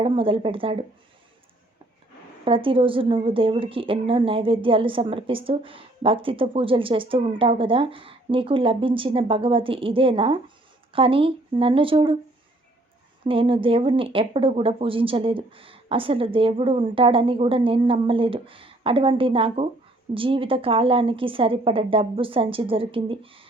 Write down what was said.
మొదలు పెడతాడు. ప్రతిరోజు నువ్వు దేవుడికి ఎన్నో నైవేద్యాలు సమర్పిస్తూ భక్తితో పూజలు చేస్తూ ఉంటావు కదా, నీకు లభించిన భగవతి ఇదేనా? కానీ నన్ను చూడు, నేను దేవుడిని ఎప్పుడు కూడా పూజించలేదు. అసలు దేవుడు ఉంటాడని కూడా నేను నమ్మలేదు. అటువంటి నాకు జీవిత కాలానికి సరిపడ డబ్బు సంచి దొరికింది.